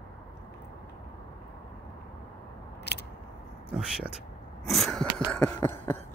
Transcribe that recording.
Oh, shit.